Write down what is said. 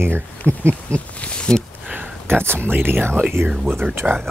Here. Got some lady out here with her child.